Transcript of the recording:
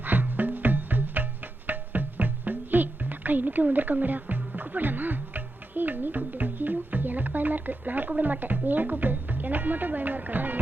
ஏய், அக்கா இன்னைக்கும் வந்திருக்காங்கடா, கூப்பிடலாமா? ஏய், நீ கூப்பிடு. ஐயோ, எனக்கு பயமா இருக்கு, நான் கூப்பிட மாட்டேன், நீயே கூப்பிடு. எனக்கு மட்டும் பயமா இருக்காதா?